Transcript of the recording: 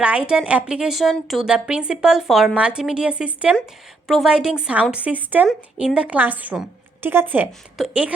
Write an application to the principal for multimedia system providing sound system in the classroom. ঠিক আছে, তো এখানে।